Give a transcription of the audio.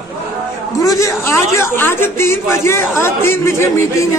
गुरुजी, आज 3 बजे मीटिंग है।